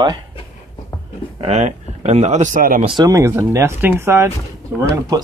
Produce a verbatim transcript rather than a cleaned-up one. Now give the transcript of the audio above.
All right, and the other side, I'm assuming, is the nesting side. So we're gonna put